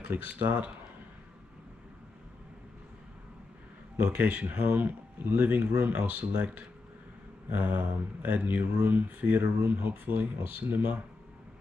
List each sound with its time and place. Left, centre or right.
0.0 s speech: right
4.0 s speech: right